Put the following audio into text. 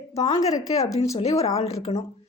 வாங்கறதுக்கு அப்படின்னு சொல்லி ஒரு ஆள் இருக்கணும்.